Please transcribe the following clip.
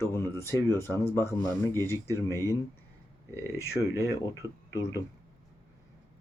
Laptopunuzu seviyorsanız bakımlarını geciktirmeyin. Şöyle oturtturdum.